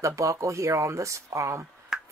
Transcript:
The buckle here on this